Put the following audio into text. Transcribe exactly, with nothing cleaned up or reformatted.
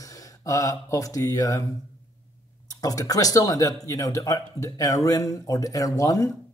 uh, of the um, of the crystal, and that, you know, the, the Arin or the Air one.